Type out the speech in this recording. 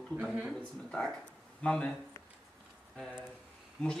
Tutaj powiedzmy tak, mamy możliwość.